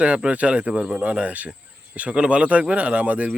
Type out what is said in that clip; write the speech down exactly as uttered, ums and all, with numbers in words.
আপনারা চালাইতে পারবেন অনায়াসে। সকলে ভালো থাকবেন আর আমাদের।